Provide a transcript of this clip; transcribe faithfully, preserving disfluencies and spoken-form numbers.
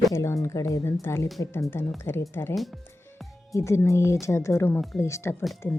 ಕೆಲವೊಂದು ಕಡೆ ಇದನ್ನು ತಾಲಿಪೆಟ್ಟು ಅಂತಲೂ ಕರೀತಾರೆ. ಇದನ್ನು ಏಜ್ ಆದವರು, ಮಕ್ಕಳು ಇಷ್ಟಪಟ್ಟು.